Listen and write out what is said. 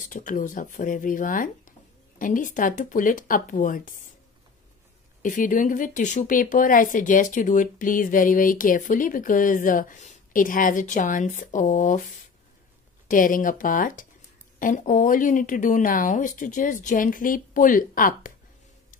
Just to close up for everyone. And we start to pull it upwards. If you're doing it with tissue paper, I suggest you do it please very, very carefully, because it has a chance of tearing apart. And all you need to do now is to just gently pull up.